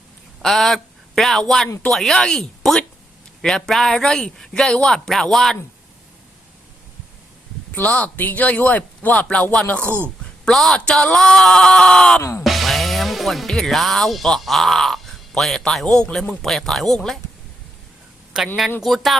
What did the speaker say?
ปลาวาฬตัวใหญ่ ปึ๊ด แล้วปลาอะไรใหญ่หวาปลาวาฬ ปลาที่ใหญ่หวาปลาวาฬก็คือ ปลาฉลาม แม่มกวนตีนลาว แพ้ตายโหงเลยมึง แพ้ตายโหงเลย กันนั้นกูถา